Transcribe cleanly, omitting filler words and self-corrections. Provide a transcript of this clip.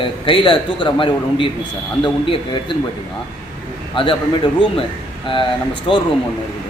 கையில் தூக்குற மாதிரி ஒரு உண்டி இருக்குங்க சார். அந்த உண்டியை எடுத்துன்னு போயிட்டுருக்கோம். அது அப்புறமேட்டு ரூமு, நம்ம ஸ்டோர் ரூம் ஒன்று இருக்குது.